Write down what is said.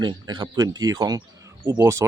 หนึ่งนะครับ พื้นที่ของอุโบสถ